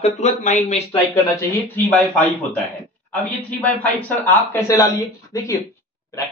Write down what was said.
तुरंत माइंड में स्ट्राइक करना चाहिए 3/5 होता है। अब ये 3/5 सर आप कैसे ला लिए? देखिए।